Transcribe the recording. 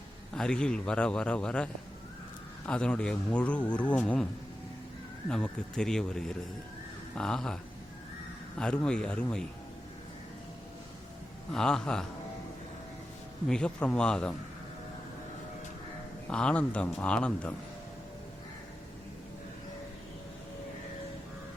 அருகில் வர வர வர அதனுடைய முழு உருவமும் நமக்கு தெரிய வருகிறது. ஆஹா, அருமை அருமை, ஆஹா, மிக பிரமாதம், ஆனந்தம் ஆனந்தம்.